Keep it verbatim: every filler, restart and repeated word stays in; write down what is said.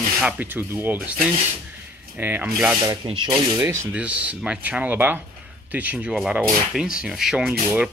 Happy to do all these things, and I'm glad that I can show you this. And this is my channel about teaching you a lot of other things, you know, showing you other.